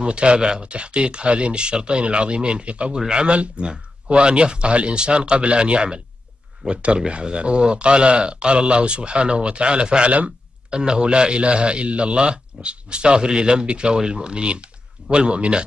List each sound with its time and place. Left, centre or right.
0.0 s a man's voice: right